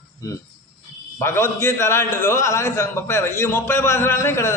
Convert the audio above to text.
భగవద్గీత ఎలాంటిదో అలాగే 30 ఈ 30 పాసురాలనే ఇక్కడ.